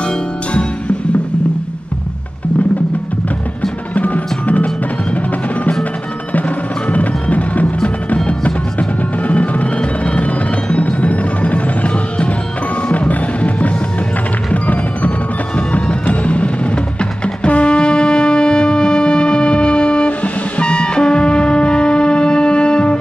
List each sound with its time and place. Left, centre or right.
3.9 s music: left
5.1 s percussion: left
6.9 s music: left